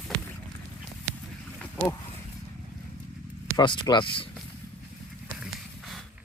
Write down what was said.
Oh, first class.